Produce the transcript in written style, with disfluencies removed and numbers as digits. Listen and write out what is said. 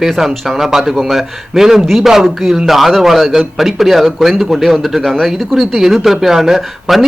பேச ஆரம்பிச்சிட்டாங்கன்னா பாத்துக்கோங்க. மேலும் தீபாவுக்கு இருந்த ஆதரவாளர்கள் படிப்படியாக குறைந்து கொண்டே வந்துட்டு இருக்காங்க. இது குறித்து எதிர்த்தரப்பிலான பன்னீர்